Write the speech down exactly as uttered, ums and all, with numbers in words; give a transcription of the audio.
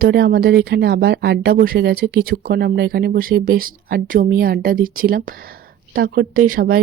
আমাদের এখানে আবার আড্ডা বসে গেছে। কিছুক্ষণ আমরা এখানে বসে বেশ আর জমিয়ে আড্ডা দিচ্ছিলাম। তা করতেই সবাই।